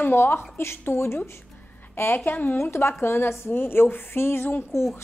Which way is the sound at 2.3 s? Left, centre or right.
Left.